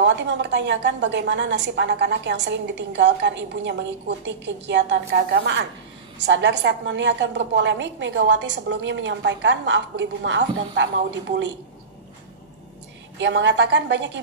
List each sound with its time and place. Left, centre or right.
0.0 s a woman's voice: right
13.2 s a woman's voice: right